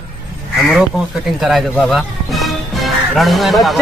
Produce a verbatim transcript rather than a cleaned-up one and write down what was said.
हमरो को सेटिंग कराए दो बाबा। रणुआ बाबा।